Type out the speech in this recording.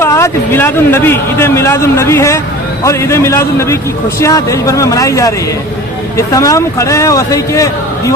आज मिलादुन नबी, ईद मिलादुन नबी है और ईद मिलादुन नबी की खुशियां देश भर में मनाई जा रही है। इस समय हम खड़े हैं वसई के।